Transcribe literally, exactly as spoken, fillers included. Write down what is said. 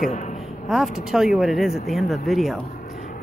I have to tell you what it is at the end of the video.